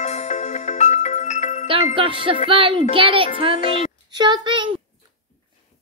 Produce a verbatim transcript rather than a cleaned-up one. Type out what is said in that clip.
Oh gosh, the phone, get it, honey. Sure thing.